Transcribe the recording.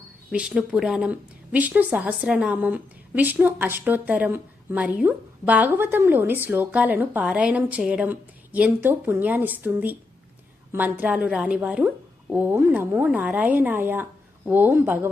విష్ణు పురాణం, విష్ణు సహస్రనామం, విష్ణు అష్టోత్తరం మరియు భాగవతంలోని శ్లోకాలను పారాయణం చేయడం ఎంతో పుణ్యాన్నిస్తుంది. మంత్రాలు రానివారు ఓం నమో నారాయణాయ, ఓం భగవ.